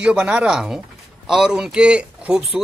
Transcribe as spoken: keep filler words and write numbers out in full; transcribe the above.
बना रहा हूं और उनके खूबसूरत।